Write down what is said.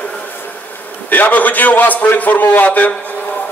Я би хотів вас проінформувати.